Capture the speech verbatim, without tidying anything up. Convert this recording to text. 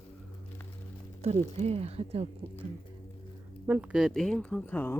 ต้นแพเขาเจ้าปลูกต้นแพ มันเกิดเองของเขา